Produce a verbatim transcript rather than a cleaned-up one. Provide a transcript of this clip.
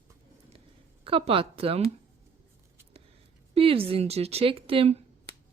Kapattım. Bir zincir çektim.